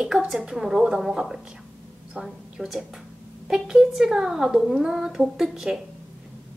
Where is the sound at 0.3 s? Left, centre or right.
Centre.